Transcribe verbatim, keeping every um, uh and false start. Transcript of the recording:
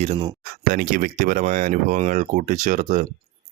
തനിക്ക് വ്യക്തിപരമായ അനുഭവങ്ങൾ കൂട്ടിച്ചേർത്ത്.